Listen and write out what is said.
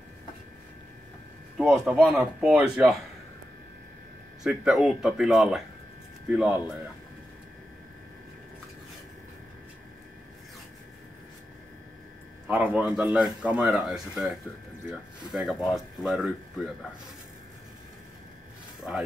Tuosta vanhat pois ja sitten uutta tilalle. Ja harvoin on tälleen kamera eessä tehty, en tiedä mitenkä pahasti tulee ryppyjä tähän. Vähän.